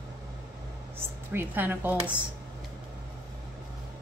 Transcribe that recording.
Three of Pentacles.